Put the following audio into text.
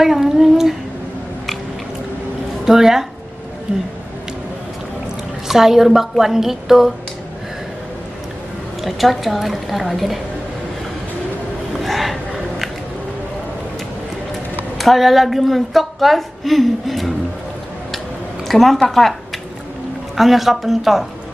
Yang ini. Tuh ya. Sayur bakwan gitu. Kita cocok, taruh aja deh. Kalau lagi mentok guys. Cuman pakai aneka pentol.